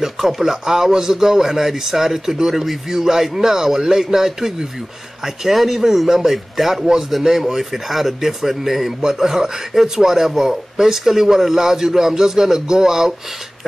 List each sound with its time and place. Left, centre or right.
0.4 s a man's voice: centre
2.5 s a man's voice: centre